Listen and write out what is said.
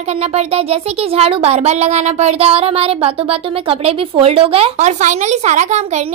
करना पड़ता है, जैसे कि झाड़ू बार बार लगाना पड़ता है। और हमारे बातों बातों में कपड़े भी फोल्ड हो गए। और फाइनली सारा काम करने।